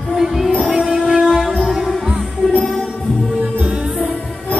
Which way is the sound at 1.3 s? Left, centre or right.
Centre.